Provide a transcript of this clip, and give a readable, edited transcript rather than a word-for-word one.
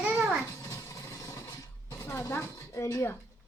De var. Adam ölüyor.